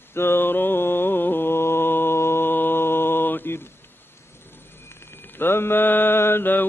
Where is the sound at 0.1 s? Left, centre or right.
Left.